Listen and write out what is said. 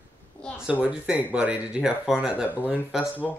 Yeah. So what did you think, buddy? Did you have fun at that balloon festival?